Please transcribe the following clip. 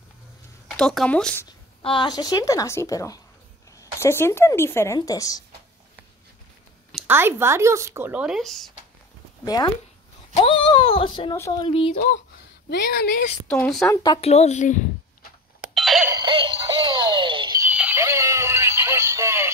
Tocamos. Ah, se sienten así, pero se sienten diferentes. Hay varios colores. Vean. ¡Oh! Se nos olvidó. Vean esto, un Santa Claus.